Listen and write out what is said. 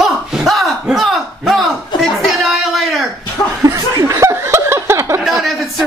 Oh, ah, ah, ah! It's the Annihilator! Not Evan.